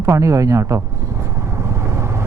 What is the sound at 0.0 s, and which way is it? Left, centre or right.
Speech, right.